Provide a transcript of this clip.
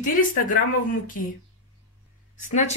400 граммов муки. Сначала